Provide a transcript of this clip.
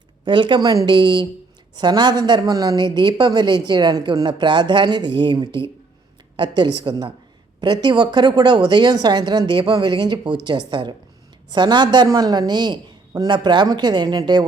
Welcome అండి. సనాతన ధర్మంలోని దీపం వెలిగించడానికి ఉన్న ప్రాధాన్యత ఏమిటి అది తెలుసుకుందాం. ప్రతి ఒక్కరూ కూడా ఉదయం సాయంత్రం దీపం వెలిగించి పూజ చేస్తారు. సనాతన ధర్మంలోని ఉన్న ప్రాముఖ్యత ఏంటంటే,